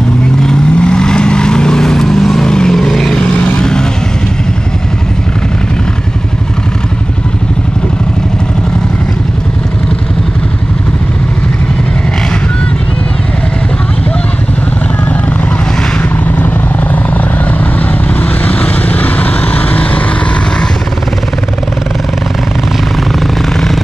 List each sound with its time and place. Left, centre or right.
0.4 s vehicle: centre
3.2 s vehicle: centre
16.0 s vehicle: left
18.2 s vehicle: left